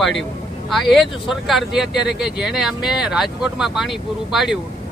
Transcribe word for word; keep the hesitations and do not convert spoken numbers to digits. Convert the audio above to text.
પાડ્યું. આ એ જ સરકાર છે અત્યારે કે જેણે અમે રાજકોટમાં પાણી પૂરું પાડ્યું.